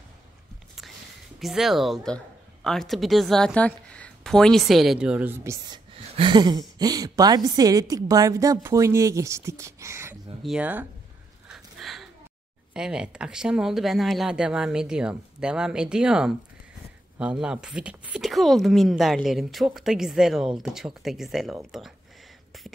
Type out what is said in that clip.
Güzel oldu. Artı bir de zaten Pony seyrediyoruz biz. Barbie seyrettik. Barbie'den Pony'ye geçtik. Güzel. Ya. Evet, akşam oldu, ben hala devam ediyorum. Devam ediyorum. Vallahi pufidik pufidik oldu minderlerim. Çok da güzel oldu. Çok da güzel oldu. Pufidik.